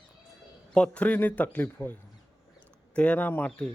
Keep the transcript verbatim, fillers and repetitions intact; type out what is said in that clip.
પથરીની તકલીફ હોય તેના માટે.